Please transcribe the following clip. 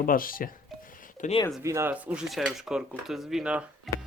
Zobaczcie. To nie jest wina zużycia już korków, to jest wina.